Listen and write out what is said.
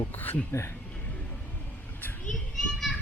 큰, 네.